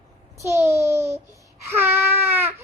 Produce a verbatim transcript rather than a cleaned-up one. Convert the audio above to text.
สี่ ห้า